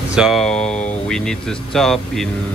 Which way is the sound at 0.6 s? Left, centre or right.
Left.